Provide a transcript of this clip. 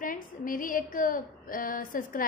Friends, मेरी एक subscriber.